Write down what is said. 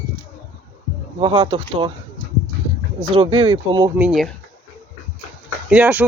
Багато хто зробив і помог мені. Я ж.